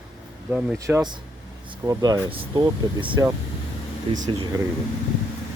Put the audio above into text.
В даний час складає 150 тисяч гривень.